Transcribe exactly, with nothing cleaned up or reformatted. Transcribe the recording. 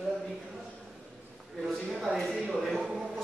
De las víctimas, pero sí me parece, y lo dejo como